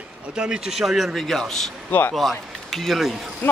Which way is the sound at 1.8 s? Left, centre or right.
Left.